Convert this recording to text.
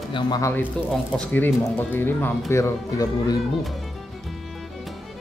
Yang mahal itu ongkos kirim hampir 30.000.